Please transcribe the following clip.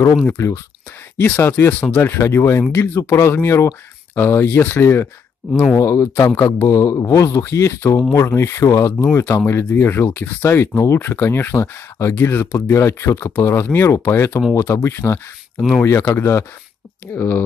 Огромный плюс. И, соответственно, дальше одеваем гильзу по размеру. Если, ну, там как бы воздух есть, то можно еще одну там или две жилки вставить, но лучше, конечно, гильзы подбирать четко по размеру, поэтому вот обычно, ну, я когда